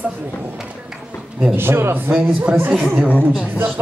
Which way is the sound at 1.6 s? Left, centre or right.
Right.